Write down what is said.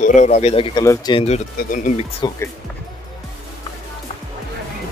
और आगे जाके कलर चेंज हो जाता है दोनों मिक्स होके।